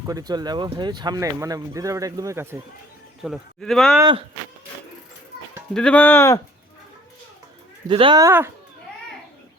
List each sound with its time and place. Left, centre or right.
0.0 s speech: centre
3.2 s speech: centre
5.7 s speech: centre
7.9 s speech: right